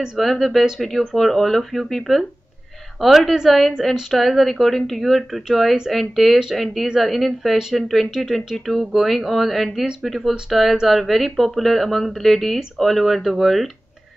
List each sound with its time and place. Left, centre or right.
0.2 s speech: centre